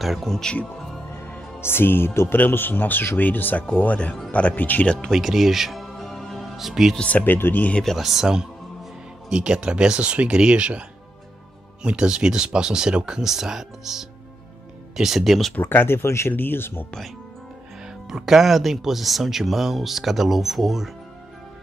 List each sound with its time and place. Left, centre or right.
0.0 s speech: centre
0.4 s speech: centre
1.6 s speech: left
5.1 s music: centre
7.0 s speech: centre
7.8 s speech: centre
15.5 s speech: left
17.8 s speech: centre